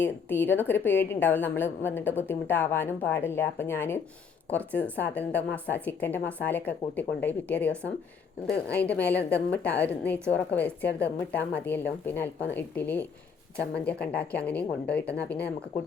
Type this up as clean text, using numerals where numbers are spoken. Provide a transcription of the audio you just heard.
തീരുമെന്നൊക്കെ ഒരു പേടി ഉണ്ടാവും, നമ്മൾ വന്നിട്ട് ബുദ്ധിമുട്ടാവാനും പാടില്ല. അപ്പം ഞാൻ കുറച്ച് സാധനം ചിക്കന്റെ മസാലയൊക്കെ കൂട്ടി കൊണ്ടുപോയി. പിറ്റേ ദിവസം ഇത് അതിന്റെ മേലെ ദമ്മിട്ടാ ഒരു നെയ്ച്ചോറൊക്കെ വെച്ച് ദമ്മിട്ടാൽ മതിയല്ലോ. പിന്നെ അല്പം ഇഡ്ഡലി ചമ്മന്തിയൊക്കെ ഉണ്ടാക്കി അങ്ങനെയും കൊണ്ടുപോയിട്ട് എന്നാൽ പിന്നെ നമുക്ക്.